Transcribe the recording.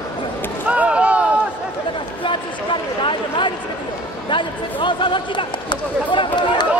だから腹圧しっかりで大丈夫、前に詰めていいよ。大丈夫、詰めて。あ、さあ、効いた。ほら。